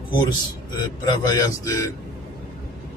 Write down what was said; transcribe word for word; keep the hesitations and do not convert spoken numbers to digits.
Kurs prawa jazdy.